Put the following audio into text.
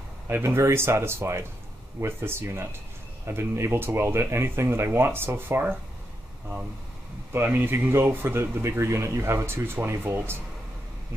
I've been very satisfied with this unit. I've been able to weld anything that I want so far. But I mean, if you can go for the bigger unit, you have a 220 volt.